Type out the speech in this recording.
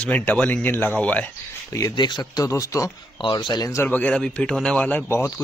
इसमें double engine लगा हुआ है, तो ये देख सकते हो दोस्तों। और साइलेंसर वगैरह भी फिट होने वाला है, बहुत कुछ।